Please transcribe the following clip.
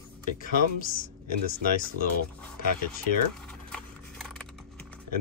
It comes in this nice little package here. And